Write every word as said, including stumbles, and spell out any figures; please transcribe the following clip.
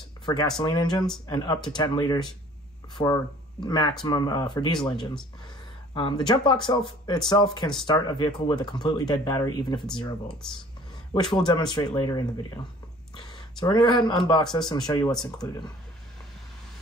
For gasoline engines and up to ten liters for maximum uh, for diesel engines. Um, the jump box itself, itself can start a vehicle with a completely dead battery even if it's zero volts, which we'll demonstrate later in the video. So we're gonna go ahead and unbox this and show you what's included.